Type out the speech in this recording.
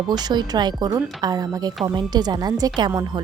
অবশ্যই ট্রাই করুন আর আমাকে কমেন্টে জানান যে কেমন হলো।